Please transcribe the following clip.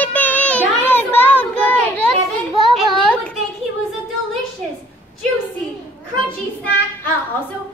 Dinosaurs would look at Kevin and they would think he was a delicious, juicy, crunchy snack. Also,